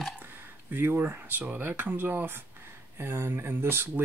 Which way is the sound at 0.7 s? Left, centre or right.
Right.